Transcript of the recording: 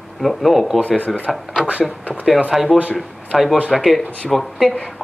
脳を構成する特定の細胞種だけ絞って。